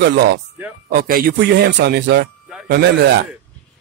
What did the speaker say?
Law. Yep. Okay, you put your hands on me, sir. Remember that.